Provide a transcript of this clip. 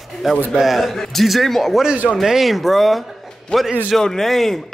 That was bad. DJ Moore, what is your name, bruh? What is your name?